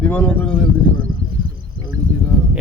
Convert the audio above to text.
বিমানবন্দর কাছে এলজিইডি করে না। এলজিইডি।